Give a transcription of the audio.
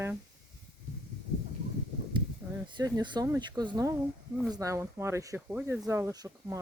Сьогодні сонечко знову. Ну, не знаю, вон хмари ще ходять, залишок хмар.